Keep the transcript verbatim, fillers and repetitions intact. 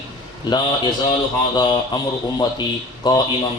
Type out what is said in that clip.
லா யஸாலு ஹாதா அம்ரு உம்மதி காயிமன்.